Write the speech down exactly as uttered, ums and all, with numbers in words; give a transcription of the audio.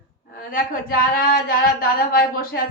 দেখো যারা যারা দাদা ভাই বসে আছে।